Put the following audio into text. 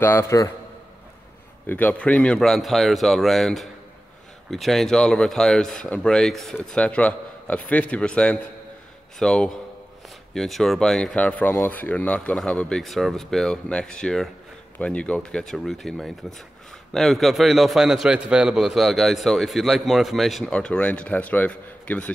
After. We've got premium brand tyres all around. We change all of our tyres and brakes, etc. at 50%. So you ensure buying a car from us, you're not going to have a big service bill next year when you go to get your routine maintenance. Now we've got very low finance rates available as well, guys, so if you'd like more information or to arrange a test drive, give us a